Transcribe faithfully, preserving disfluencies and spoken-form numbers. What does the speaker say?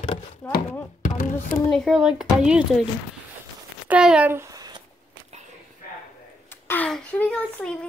No, I don't. I'm just leaving it here like I usually do. Okay, then. Uh, should we go sleep?